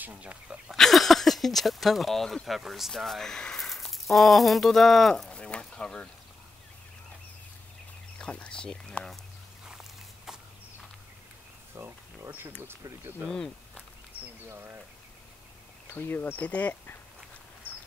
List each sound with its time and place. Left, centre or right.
0.0 s speech: right
0.7 s speech: centre
5.3 s speech: centre
8.2 s speech: centre
11.7 s a sound: right
14.2 s a sound: right
14.5 s speech: right
15.9 s speech: left